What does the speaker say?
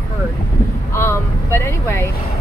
Heard. But anyway,